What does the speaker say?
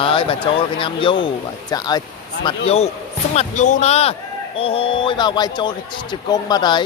ហើយបាទចូលកញ្ញាំយូបាទចាក់ឲ្យស្មាត់យូស្មាត់យូណាអូហូយបាទវាយចូលជង្គង់បាត់ហើយ។